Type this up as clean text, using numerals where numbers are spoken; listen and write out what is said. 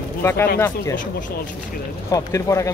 Faqat naqdga. Boshqa mashina olishimiz kerak. Xo'p, telefon raqam.